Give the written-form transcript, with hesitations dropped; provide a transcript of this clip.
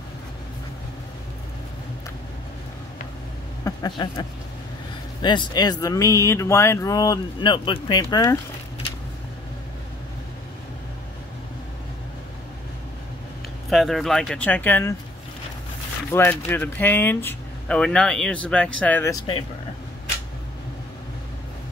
This is the Mead wide ruled notebook paper. Feathered like a chicken. Bled through the page. I would not use the back side of this paper.